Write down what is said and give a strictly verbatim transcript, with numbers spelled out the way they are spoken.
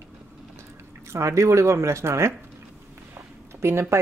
അടിപൊളി കോമ്പിനേഷനാണ്. പിന്നെ.